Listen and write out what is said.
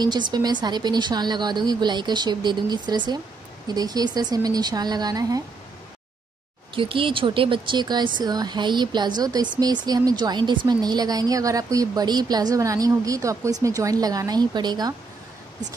Inches पे मैं सारे पे निशान लगा दूंगी, गुलाई का शेप दे दूंगी इस तरह से। ये देखिए इस तरह से हमें निशान लगाना है। क्योंकि ये छोटे बच्चे का है ये प्लाजो, तो इसमें इसलिए हमें जॉइंट इसमें नहीं लगाएंगे। अगर आपको ये बड़ी प्लाजो बनानी होगी तो आपको इसमें जॉइंट लगाना ही पड़ेगा। इसके।